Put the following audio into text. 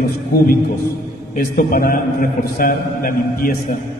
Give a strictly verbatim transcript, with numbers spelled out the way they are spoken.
Cúbicos. Esto para reforzar la limpieza.